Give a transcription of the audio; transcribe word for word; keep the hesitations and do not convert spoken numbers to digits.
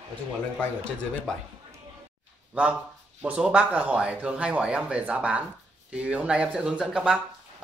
Nói chung là loanh quanh ở trên dưới mét bảy. Vâng, một số bác hỏi thường hay hỏi em về giá bán thì hôm nay em sẽ hướng dẫn các bác.